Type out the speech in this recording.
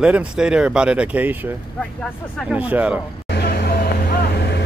Let him stay there by that acacia. Right, that's the second one. In the shadow.